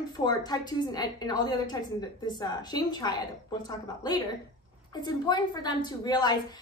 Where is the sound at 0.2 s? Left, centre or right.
Centre.